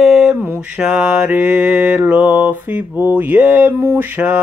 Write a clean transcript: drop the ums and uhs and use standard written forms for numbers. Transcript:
Mushare lofibo ye.